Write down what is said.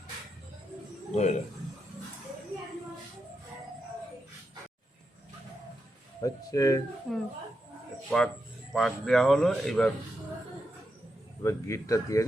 ধরে রাখ। হচ্ছে পাক পাক দেওয়া হলো। এবার গিটটা দিয়ে।